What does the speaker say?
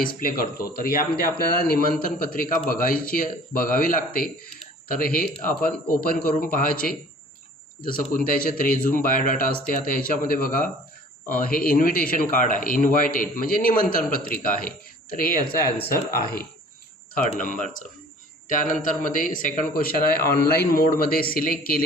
Display करतो. तर यामध्ये आपल्याला निमंत्रण पत्रिका बघावी लागते. तर हे आपण ओपन करून पाहायचे. जसं कोणत्या याच्यात रेझ्युम, बायोडाटा असते. आता याच्यामध्ये बघा, हे इन्व्हिटेशन कार्ड आहे, इन्व्हायटेड म्हणजे निमंत्रण पत्रिका आहे. तर हे याचा ॲन्सर आहे थर्ड नंबरचं. त्यानंतरमध्ये सेकंड क्वेश्चन आहे, ऑनलाईन मोडमध्ये सिलेक्ट केले.